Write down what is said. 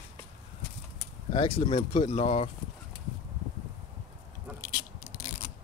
I actually been putting off.